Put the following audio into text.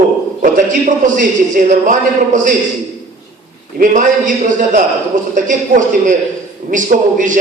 Отакі пропозиції — це є нормальні пропозиції. І ми маємо їх розглядати, тому що таких коштів ми в міському бюджеті.